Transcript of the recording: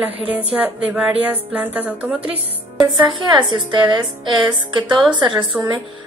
La gerencia de varias plantas automotrices. El mensaje hacia ustedes es que todo se resume